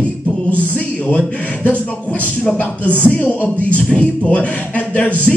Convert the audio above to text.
People's zeal. And there's no question about the zeal of these people, and their zeal.